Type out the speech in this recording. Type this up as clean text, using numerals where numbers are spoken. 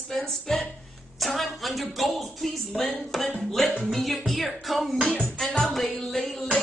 Spend time on your goals. Please lend me your ear. Come near and I lay.